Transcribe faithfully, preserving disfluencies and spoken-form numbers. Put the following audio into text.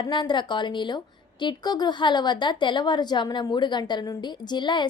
స్వర్ణాంధ్ర కాలనీలో టిడ్కో గృహాల వద్ద తెల్లవారుజామున మూడు గంటల నుండి జిల్లా.